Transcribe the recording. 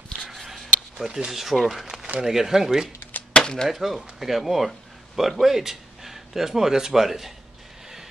But this is for when I get hungry tonight. Oh, I got more. But wait, there's more. That's about it.